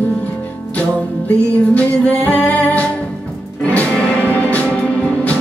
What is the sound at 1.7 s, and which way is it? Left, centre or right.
Music, left.